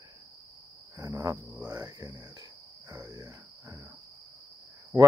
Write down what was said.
And I'm liking it. Oh, yeah.